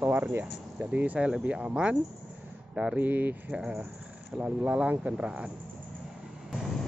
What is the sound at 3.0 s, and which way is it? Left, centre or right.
Speech, right.